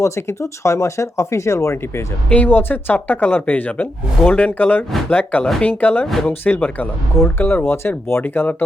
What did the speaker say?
ওয়াচে কিন্তু 6 মাসের official warranty পেয়ে যাবেন। এই ওয়াচের চারটা কালার পেয়ে যাবেন, golden colour, black colour, pink colour এবং silver colour. Gold colour ওয়াচের body কালারটা।